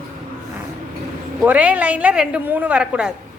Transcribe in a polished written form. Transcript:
ஒரே லைனில் 2 3 வரக்கூடாது.